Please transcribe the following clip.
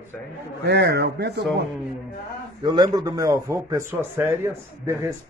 Era, o Bento. Eu lembro do meu avô, pessoas sérias, de respeito.